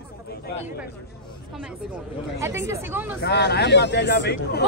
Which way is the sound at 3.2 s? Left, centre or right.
Left.